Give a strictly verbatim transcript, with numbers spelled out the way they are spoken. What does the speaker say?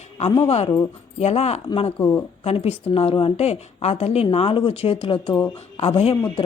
అమ్మవారు ఎలా మనకు కనిపిస్తున్నారు అంటే ఆ తల్లి నాలుగు చేతులతో అభయముద్ర.